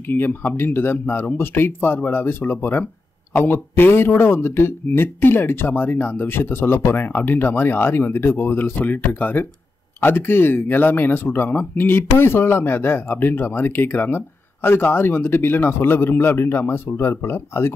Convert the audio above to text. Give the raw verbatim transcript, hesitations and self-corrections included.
இருக்கீங்க அப்படின்றத நான் ரொம்ப ஸ்ட்ரெயிட் ஃபார்வர்டாகவே சொல்ல போகிறேன். அவங்க பேரோட வந்துட்டு நெத்தியில் அடித்த மாதிரி நான் அந்த விஷயத்த சொல்ல போகிறேன் அப்படின்ற மாதிரி ஆரி வந்துட்டு கோவத்தில் சொல்லிட்டு இருக்காரு. அதுக்கு எல்லாருமே என்ன சொல்கிறாங்கன்னா, நீங்கள் இப்போவே சொல்லலாமே அதை அப்படின்ற மாதிரி கேட்குறாங்க. அதுக்கு ஆரி வந்துட்டு இல்லை நான் சொல்ல விரும்பல அப்படின்ற மாதிரி சொல்கிறாரு போல். அதுக்கு.